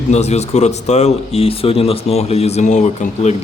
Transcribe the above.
На зв'язку Redstyle, і сьогодні у нас на огляді зимовий комплект.